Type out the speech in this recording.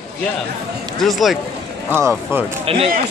Yeah. There's like, oh fuck. And then.